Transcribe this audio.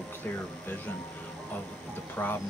Clear vision of the problem.